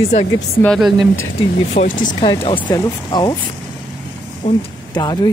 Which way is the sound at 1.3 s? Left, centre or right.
Left.